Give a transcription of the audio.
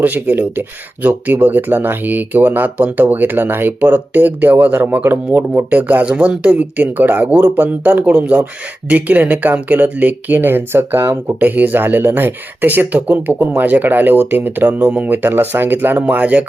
वर्ष केले होते. जोगती बघितला नाही किंवा नाथपंथ बघितला नाही. प्रत्येक देवाधर्माकडे मोठमोठे गाजवंत व्यक्तींकडे, अघोर पंथांकडून जाऊन देखील ह्याने काम केलं, लेकिन ह्यांचं काम कुठेही झालेलं नाही. तसे थकून फुकून माझ्याकडे आले होते मित्रांनो. मग मी त्यांना सांगितलं आणि माझ्या.